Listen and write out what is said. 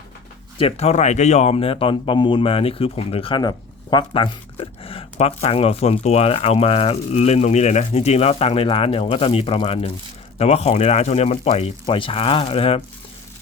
เจ็บเท่าไหร่ก็ยอมนะตอนประมูลมานี่คือผมถึงขั้นแบบควักตังค์ ควักตังค์แบบส่วนตัวเอามาเล่นตรงนี้เลยนะ จริงๆแล้วตังค์ในร้านเนี่ยมันก็จะมีประมาณหนึ่งแต่ว่าของในร้านช่วงนี้มันปล่อยช้านะครับ